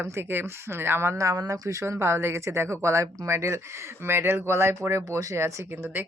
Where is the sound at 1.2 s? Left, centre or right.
Right.